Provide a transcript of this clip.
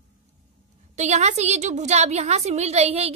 तो यहाँ से ये जो भुजा अब यहाँ से मिल रही है।